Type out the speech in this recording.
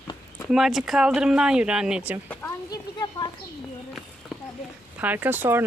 Hümacık kaldırımdan yürü anneciğim. Önce bir de parka gidiyoruz. Tabii. Parka sonra.